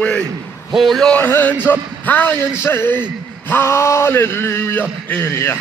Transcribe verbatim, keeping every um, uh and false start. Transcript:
Hold your hands up high and say, hallelujah, anyhow.